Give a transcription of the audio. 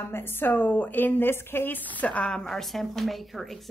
So in this case, our sample maker